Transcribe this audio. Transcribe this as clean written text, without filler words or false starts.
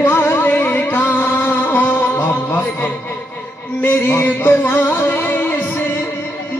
वाले का। मेरी दुआ इस।